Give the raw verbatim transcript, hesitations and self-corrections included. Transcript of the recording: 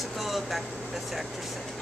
Best Actress.